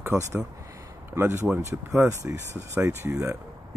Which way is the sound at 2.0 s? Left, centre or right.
Right.